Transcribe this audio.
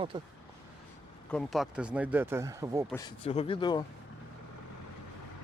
Контакти знайдете в описі цього відео.